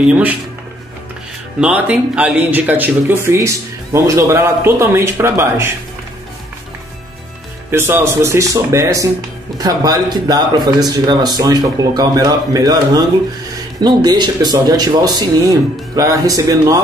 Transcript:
Notem a linha indicativa que eu fiz, vamos dobrá-la totalmente para baixo. Pessoal, se vocês soubessem o trabalho que dá para fazer essas gravações, para colocar o melhor ângulo, não deixa, pessoal, de ativar o sininho para receber